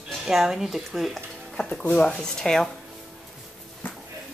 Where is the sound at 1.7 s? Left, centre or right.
Left.